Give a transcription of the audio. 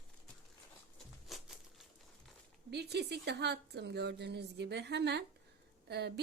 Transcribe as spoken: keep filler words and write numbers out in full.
Bir kesik daha attım gördüğünüz gibi. Hemen bir